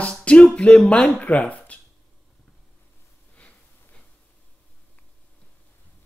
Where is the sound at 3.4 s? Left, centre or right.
Left.